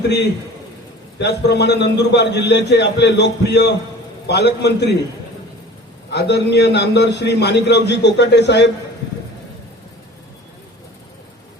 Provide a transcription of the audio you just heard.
मंत्री, त्याचप्रमाणे नंदुरबार जिल्ह्याचे आपले लोकप्रिय पालकमंत्री आदरणीय नामदार श्री माणिकरावजी कोकाटे साहेब.